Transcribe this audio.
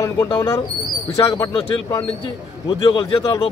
అనుకుంటా ఉన్నారు. Visakhapatnam steel plant నుంచి ఉద్యోగుల జీతాలు.